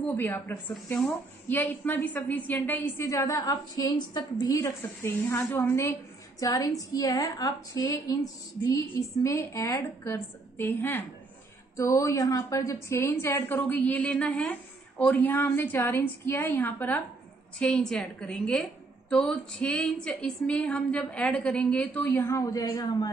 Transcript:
वो भी आप रख सकते हो, या इतना भी सफिशियंट है, इससे ज्यादा आप 6 इंच तक भी रख सकते हैं। यहाँ जो हमने 4 इंच किया है, आप 6 इंच भी इसमें ऐड कर सकते हैं। तो यहाँ पर जब 6 इंच ऐड करोगे, ये लेना है, और यहाँ हमने 4 इंच किया है, यहाँ पर आप 6 इंच ऐड करेंगे। तो 6 इंच इसमें हम जब ऐड करेंगे तो यहाँ हो जाएगा हमारा।